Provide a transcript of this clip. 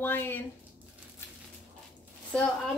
Hawaiian. So I'm